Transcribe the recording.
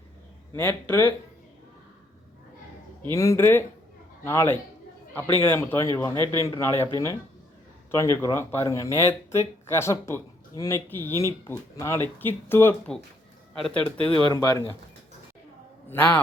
நேற்று, இன்று, நாளை அப்படிங்கிறத நம்ம துவங்கியிருக்கோம். நேற்று, இன்று, நாளை அப்படின்னு துவங்கியிருக்கிறோம். பாருங்கள், நேற்று கசப்பு, இன்னைக்கு இனிப்பு, நாளைக்கு துவர்ப்பு, அடுத்தடுத்தது வரும் பாருங்கள். நான்.